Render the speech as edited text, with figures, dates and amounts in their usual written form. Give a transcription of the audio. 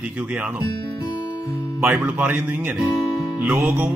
ഇരിക്കുകയാണോ? Bible പറയുന്നു ഇങ്ങനെ, ലോകവും